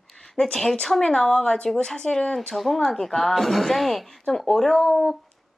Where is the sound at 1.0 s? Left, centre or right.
Left.